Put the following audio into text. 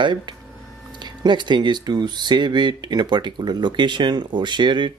Next thing is to save it in a particular location or share it.